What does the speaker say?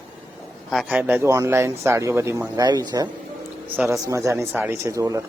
આ ખાયડા જ ઓનલાઈન સાડીઓ બધી મંગાવી છે. સરસ મજાની સાડી છે, જો.